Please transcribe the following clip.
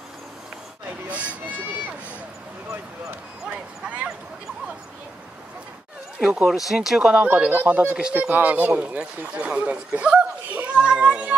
よくある真鍮かなんかでハンダ付けしていくんですか、これ。そうですね、真鍮ハンダ付け。